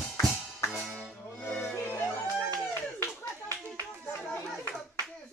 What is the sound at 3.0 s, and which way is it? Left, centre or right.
Clapping, left.